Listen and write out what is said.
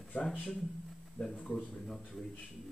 Traction, then of course will not reach.